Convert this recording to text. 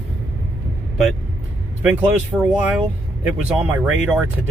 But it's been closed for a while. It was on my radar to